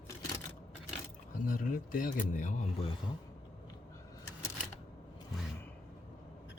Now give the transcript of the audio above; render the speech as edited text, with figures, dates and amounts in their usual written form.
하나를 떼야겠네요. 안 보여서.